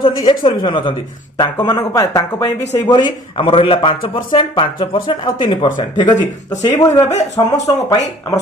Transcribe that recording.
ଅଛନ୍ତି, X service man ଅଛନ୍ତି, ତାଙ୍କ ପାଇଁ ବି ସେଇଭଳି ଆମର ରହିଲା 5%, 5% ଆଉ 3%। ଠିକ ଅଛି। ତ ସେଇଭଳି ଭାବେ ସମସ୍ତଙ୍କ ପାଇଁ ଆମର।